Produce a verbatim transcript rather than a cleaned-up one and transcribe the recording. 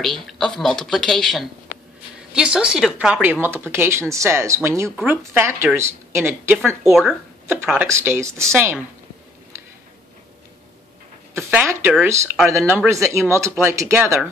Of multiplication. The associative property of multiplication says when you group factors in a different order, the product stays the same. The factors are the numbers that you multiply together.